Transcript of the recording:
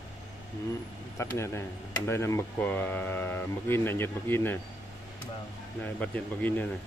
Ừ, tắt nhiệt này. Còn đây là mực của mực in này, nhiệt mực in này. Vâng. Này, bật nhiệt mực in này này.